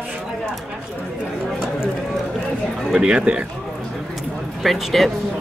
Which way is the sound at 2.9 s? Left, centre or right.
Centre.